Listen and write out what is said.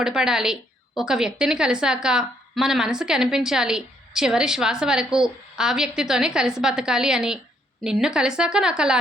ముడిపడాలి. ఒక వ్యక్తిని కలిశాక మన మనసు కనిపించాలి, చివరి శ్వాస వరకు ఆ వ్యక్తితోనే కలిసి బతకాలి అని. నిన్ను కలిశాక నాకు అలా.